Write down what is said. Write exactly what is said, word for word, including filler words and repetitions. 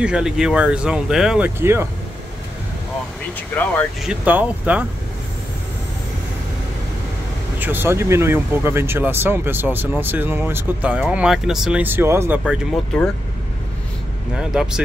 Já liguei o arzão dela aqui, ó. Ó, vinte graus, ar digital, tá? Deixa eu só diminuir um pouco a ventilação, pessoal, senão vocês não vão escutar. É uma máquina silenciosa da parte de motor, né? Dá pra vocês